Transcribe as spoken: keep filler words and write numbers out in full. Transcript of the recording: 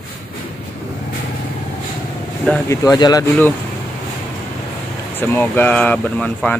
Udah gitu aja lah dulu. Semoga bermanfaat.